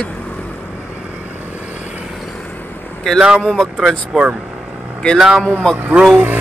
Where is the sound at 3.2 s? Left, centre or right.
Centre.